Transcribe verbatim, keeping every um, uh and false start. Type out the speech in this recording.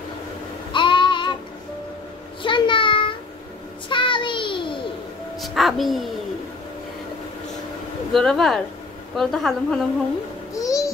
এক শূন্য ছাবি। ছাবি। জোরাবার বলো তো হালুম হালুম হুম।